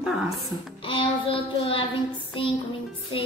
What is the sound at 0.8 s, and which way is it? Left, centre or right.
A child's voice, left.